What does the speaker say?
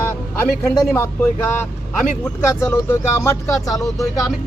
आम्ही खंडणी मागतोय का? आम्ही गुटखा चालवतोय का? मटका चालवतोय का? आम्ही?